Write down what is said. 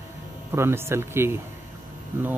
پرانیستل کیږي. نو.